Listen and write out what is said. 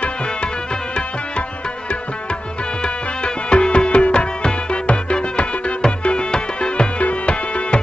(no speech)